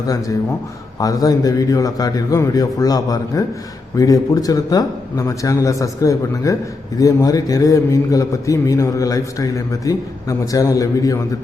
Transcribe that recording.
தான் செய்வோம். அதுதான் இந்த வீடியோவில் காட்டியிருக்கோம். வீடியோ ஃபுல்லாக பாருங்கள். வீடியோ பிடிச்சிருந்தா நம்ம சேனலை சப்ஸ்கிரைப் பண்ணுங்கள். இதே மாதிரி நிறைய மீன்களை பற்றி, மீனவர்கள் லைஃப் ஸ்டைலையும் பற்றி நம்ம சேனலில் வீடியோ வந்துட்டு.